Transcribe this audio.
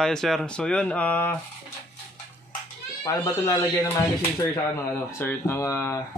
Tayo, sir. So yun, paano ba ito lalagyan ng magazine, sir, sa ano, sir, ang